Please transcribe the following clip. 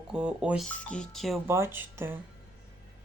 Ось скільки, бачите.